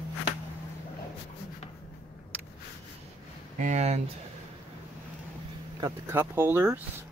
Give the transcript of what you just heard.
And got the cup holders.